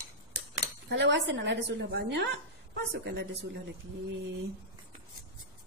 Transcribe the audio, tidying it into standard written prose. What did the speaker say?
Kalau rasa nak lada sulah banyak, masukkan lada sulah lagi.